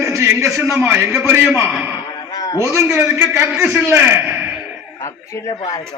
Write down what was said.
எங்க சின்னம்மா, எங்க பெரியம்மா ஒதுங்கிறதுக்கு கக்குஸ் இல்ல.